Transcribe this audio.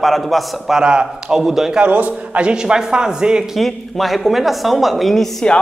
Para algodão e caroço, a gente vai fazer aqui uma recomendação inicial.